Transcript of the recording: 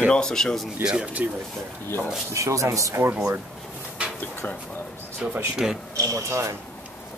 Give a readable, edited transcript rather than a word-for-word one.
It also shows in the TFT right there. Yeah, it shows on the scoreboard the current lives. So if I shoot one more time.